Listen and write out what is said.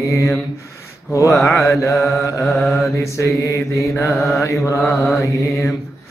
وعلى آل سيدنا إبراهيم.